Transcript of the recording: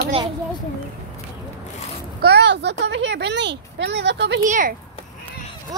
Over there. Girls, look over here. Brinley, look over here.